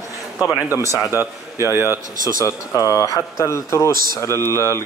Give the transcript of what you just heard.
طبعا عندهم مساعدات، يايات، سوست، حتى التروس.